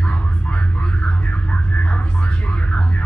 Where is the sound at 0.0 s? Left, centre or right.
Left.